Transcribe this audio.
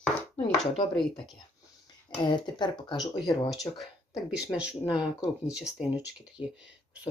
Ну нічого, добре і таке. Тепер покажу огірочок. Так більш-менш на крупні частиночки такі.